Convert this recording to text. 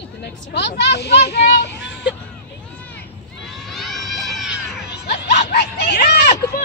The next time. Balls up, come on, girls. Let's go, Christina! Yeah, come on.